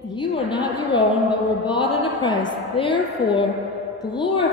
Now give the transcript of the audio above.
You are not your own, but were bought at a price. Therefore, glorify.